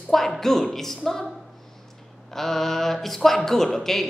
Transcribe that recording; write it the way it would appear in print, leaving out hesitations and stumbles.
Quite good. It's not it's quite good, okay.